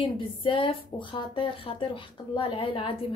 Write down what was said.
بزاف وخطير خطير وحق الله العلي العظيم.